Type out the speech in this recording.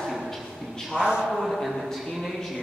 The childhood and the teenage